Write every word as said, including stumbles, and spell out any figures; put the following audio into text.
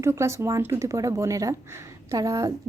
To class one টুতে পড়া বোনেরা, তারা।